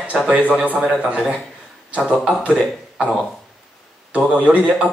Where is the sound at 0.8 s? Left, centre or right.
Right.